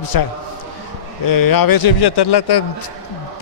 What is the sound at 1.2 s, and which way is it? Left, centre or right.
Speech, left.